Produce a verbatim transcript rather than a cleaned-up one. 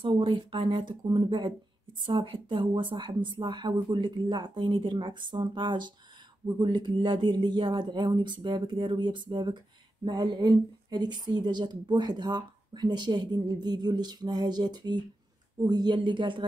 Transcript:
صوريه في قناتك ومن بعد يتصاب حتى هو صاحب مصلحة ويقول لك لا عطيني دير معك ال chantage، ويقول لك لا دير ليا راه دعاوني بسبابك، داروا ليا بسبابك. مع العلم هذيك السيدة جات بوحدها وحنا شاهدين الفيديو اللي شفناها جات فيه، وهي اللي قالت.